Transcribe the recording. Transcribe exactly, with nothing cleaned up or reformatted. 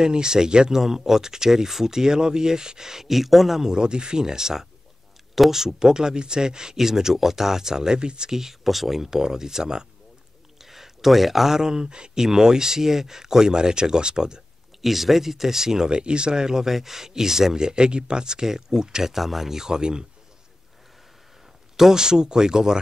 Ženi se jednom od kćeri Futijelovih i ona mu rodi Finesa. To su poglavice između otaca Levitskih po svojim porodicama. To je Aron i Mojsije kojima reče Gospod: izvedite sinove Izraelove iz zemlje Egipatske u četama njihovim. To su koji govora.